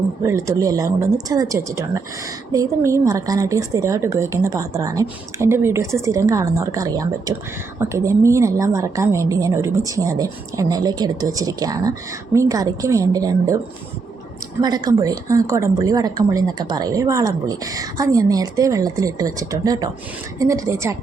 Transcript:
വെളുത്തുള്ളി എല്ലാം കൊണ്ടൊന്ന് ചതച്ച് വെച്ചിട്ടുണ്ട്. ഇത് മീൻ വറക്കാനായിട്ട് ഞാൻ സ്ഥിരമായിട്ട് ഉപയോഗിക്കുന്ന പാത്രമാണ്. എന്റെ വീഡിയോസ് സ്ഥിരം കാണുന്നവർക്ക് അറിയാൻ പറ്റും. ഓക്കെ, ഇതേ മീനെല്ലാം വറക്കാൻ വേണ്ടി ഞാൻ ഒരുമിച്ച് ഇങ്ങനെ എണ്ണയിലേക്ക് എടുത്ത് വെച്ചിരിക്കുകയാണ്. മീൻ കറിക്ക് വേണ്ടി രണ്ട് വടക്കംപുളി, കൊടംപുളി, വടക്കംപുളി എന്നൊക്കെ പറയുവേ, വാളംപുളി, അത് ഞാൻ നേരത്തെ വെള്ളത്തിലിട്ട് വെച്ചിട്ടുണ്ട് കേട്ടോ. എന്നിട്ട് ഇതേ.